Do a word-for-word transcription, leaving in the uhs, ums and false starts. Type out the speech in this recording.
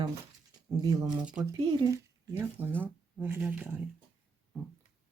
На білому папірі, як воно виглядає. От.